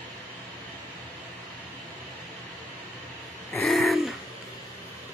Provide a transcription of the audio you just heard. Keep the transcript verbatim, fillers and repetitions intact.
And.